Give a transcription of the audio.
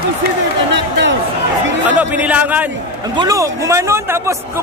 Considered a knockdown. Ano, binilangan. Ang gulo, gumanon tapos.